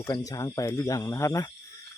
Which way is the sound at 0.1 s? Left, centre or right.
Left.